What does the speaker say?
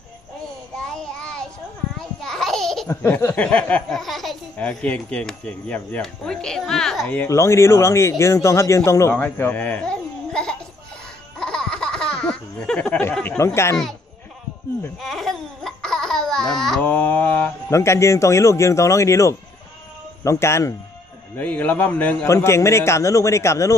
ไม่ได้ไอ้ช่วยหายใจ เออเก่งเก่งเก่งเยี่ยมเยี่ยม อุ้ยเก่งมาก ไอ้ ร้องดีๆลูกร้องดียืนตรงๆครับยืนตรงลูก ร้องให้จบ เออ น้องกัน น้ำบ่ น้องกันยืนตรงนี้ลูกยืนตรงร้องดีๆลูกน้องกัน เหลืออีกอัลบั้มหนึ่ง คนเก่งไม่ได้กลับนะลูกไม่ได้กลับนะลูก